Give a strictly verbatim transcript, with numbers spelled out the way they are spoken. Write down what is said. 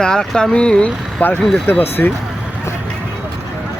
আর একটা আমি পার্কিং দেখতে পাচ্ছি।